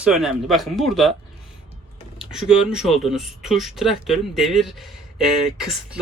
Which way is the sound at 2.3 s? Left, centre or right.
Centre.